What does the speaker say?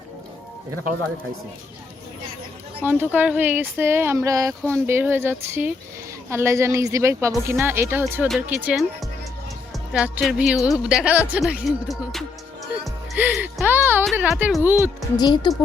এখানে ফালুদা আগে খাইছি। অন্ধকার হয়ে গেছে, আমরা এখন বের হয়ে যাচ্ছি। আল্লাহ জানে ইজি বাইক পাবো কিনা। এটা হচ্ছে ওদের কিচেন। রাত্রের ভিউ দেখা যাচ্ছে না কিন্তু। হ্যাঁ, আমাদের রাতের ভূত। যেহেতু।